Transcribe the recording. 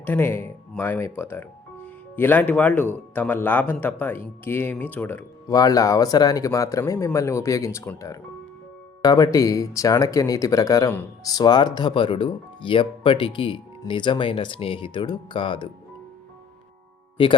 వెంటనే మాయమైపోతారు. ఇలాంటి వాళ్ళు తమ లాభం తప్ప ఇంకేమీ చూడరు. వాళ్ళ అవసరానికి మాత్రమే మిమ్మల్ని ఉపయోగించుకుంటారు. కాబట్టి చాణక్య నీతి ప్రకారం స్వార్థపరుడు ఎప్పటికీ నిజమైన స్నేహితుడు కాదు. ఇక.